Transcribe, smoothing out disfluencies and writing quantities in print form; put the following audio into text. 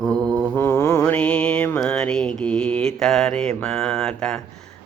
ઓહો રે મારી ગીતા રે માતા.